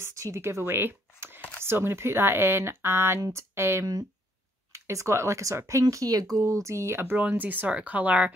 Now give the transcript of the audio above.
To the giveaway. So I'm going to put that in, and it's got like a sort of pinky, a goldy, a bronzy sort of colour.